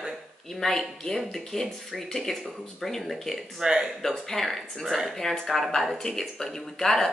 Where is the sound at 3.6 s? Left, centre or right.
Centre.